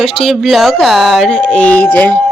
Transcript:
ষষ্ঠীর ব্লগ। আর এই যে।